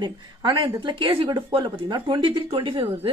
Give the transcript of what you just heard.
ஆனால் இந்த இடத்துல K equal to 4ல பார்த்தீங்கன்னா 23 25 வருது.